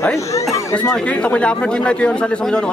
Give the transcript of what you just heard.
है। यसमा केही तपाईँले आफ्नो टिमलाई त्यो अनुसारले सम्झाउनु।